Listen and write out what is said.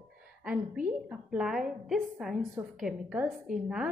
And we apply this science of chemicals in our